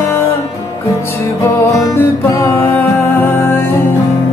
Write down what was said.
कुछ बोल पाए।